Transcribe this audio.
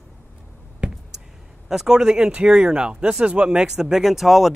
Let's go to the interior now. This is what makes the Big and Tall a